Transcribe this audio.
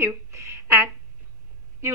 You. At.